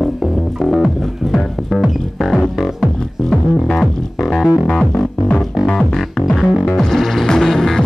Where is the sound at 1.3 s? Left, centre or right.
Centre.